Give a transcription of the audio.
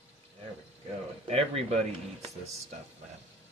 There we go. And everybody eats this stuff, man.